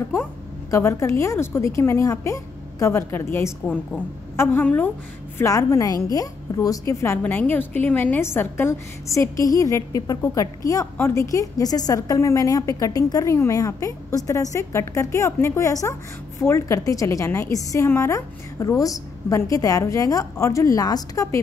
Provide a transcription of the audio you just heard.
को कवर कर लिया और उसको देखिए मैंने यहाँ पे कवर कर दिया इस कोन को। अब हम लोग फ्लावर बनाएंगे, रोज़ के फ्लावर बनाएंगे। उसके लिए मैंने सर्कल शेप के ही रेड पेपर को कट किया और देखिए जैसे सर्कल में मैंने यहाँ पे कटिंग कर रही हूँ, मैं यहाँ पे उस तरह से कट करके अपने को ऐसा फोल्ड करते चले जाना है। इससे हमारा रोज़ बनके तैयार हो जाएगा। और जो लास्ट का पेपर